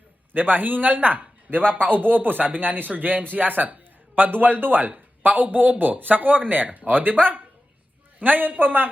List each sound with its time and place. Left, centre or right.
0.3 s speech: right
8.2 s speech: right